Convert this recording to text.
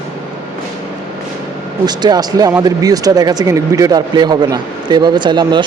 পোস্টে আসলে আমাদের ভিউজটা দেখাচ্ছে, কিন্তু ভিডিওটা আর প্লে হবে না। তো এভাবে চাইলে আমরা।